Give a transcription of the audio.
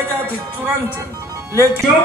जाथे तुरंत। लेकिन।